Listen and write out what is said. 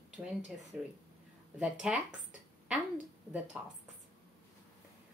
23. The text and the tasks.